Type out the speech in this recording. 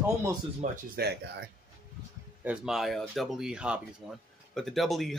Almost as much as that guy, as my Double E Hobbies one. But the Double E